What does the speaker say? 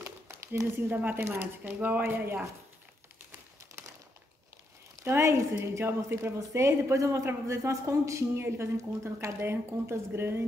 Gêniozinho da matemática, igual a Yaya. Então é isso, gente. Eu mostrei pra vocês. Depois eu vou mostrar pra vocês umas continhas, ele fazendo conta no caderno, contas grandes.